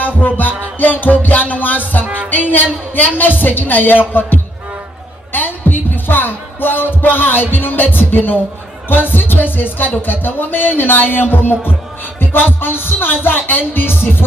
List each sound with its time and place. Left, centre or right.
0.0 s music: left
2.9 s a woman's voice: left
4.1 s music: left